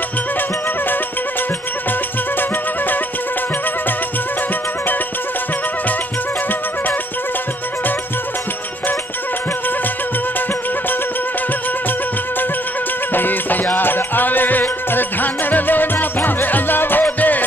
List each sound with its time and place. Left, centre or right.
13.1 s music: left